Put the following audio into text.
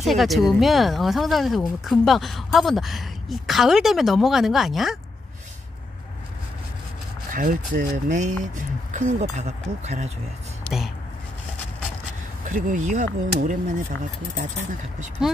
새가 좋으면 성장해서 보면 금방 화분 이 가을 되면 넘어가는 거 아니야? 가을쯤에 크는 거 봐갖고 갈아줘야지. 네. 그리고 이 화분 오랜만에 봐갖고 나도 하나 갖고 싶어.